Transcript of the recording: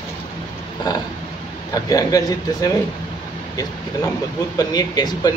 हाँ, थक गए अंकल जी इतने से में। ये कितना मजबूत पन्नी है, कैसी पन्नी।